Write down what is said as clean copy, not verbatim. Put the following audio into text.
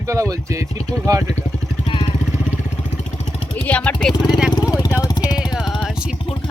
কথা বলছে শিবপুর ঘাট এটা। হ্যাঁ, ওই যে আমার পেছনে দেখো, ওইটা হচ্ছে শিবপুর।